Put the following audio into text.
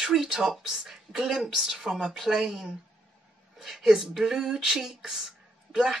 Treetops glimpsed from a plane. His blue cheeks, black.